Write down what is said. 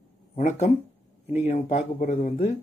வணக்கம். இன்றைக்கி நம்ம பார்க்க போகிறது வந்து